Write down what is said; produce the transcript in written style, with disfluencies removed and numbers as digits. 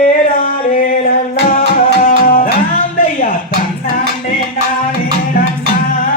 நானே நன்னா. ராந்தையா தன்னானே நானே நன்னா.